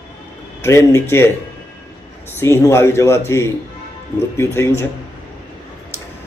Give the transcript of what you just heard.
Train નીચે સિંહનું આવી જવાથી મૃત્યુ થયું છે.